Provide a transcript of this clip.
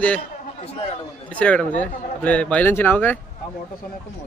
तिसऱ्या गटामध्ये. आपले बैलांचे नाव काय? हा मोठा सोन्या.